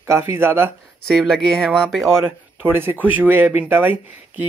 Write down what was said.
काफ़ी ज़्यादा सेब लगे हैं वहाँ पे। और थोड़े से खुश हुए हैं बिंटा भाई कि।